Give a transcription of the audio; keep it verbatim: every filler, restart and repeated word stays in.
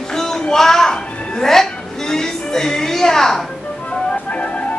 ชื่อว่าเลทีเซีย